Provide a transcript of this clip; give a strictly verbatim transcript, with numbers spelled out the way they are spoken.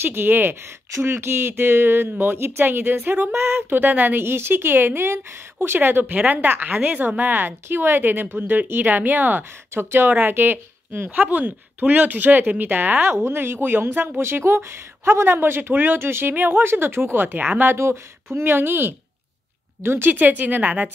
시기에 줄기든 뭐 잎장이든 새로 막 돋아나는 이 시기에는 혹시라도 베란다 안에서만 키워야 되는 분들이라면 적절하게 음, 화분 돌려주셔야 됩니다. 오늘 이거 영상 보시고 화분 한 번씩 돌려주시면 훨씬 더 좋을 것 같아요. 아마도 분명히 눈치채지는 않았지만.